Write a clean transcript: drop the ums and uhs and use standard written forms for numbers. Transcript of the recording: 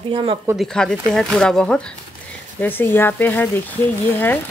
अभी हम आपको दिखा देते हैं थोड़ा बहुत। जैसे यहाँ पे है, देखिए ये है।